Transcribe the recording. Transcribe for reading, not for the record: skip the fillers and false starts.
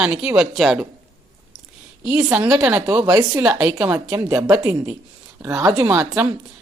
వచ్చాడు. ఈ సంఘటనతో వైశ్యుల ఐకమత్యం దెబ్బతింది. రాజు మాత్రం